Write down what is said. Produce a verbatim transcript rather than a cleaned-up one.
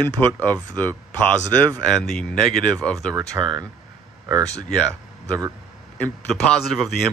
Input of the positive and the negative of the return, or yeah, the the positive of the